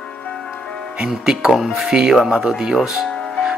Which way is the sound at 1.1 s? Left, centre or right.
Centre.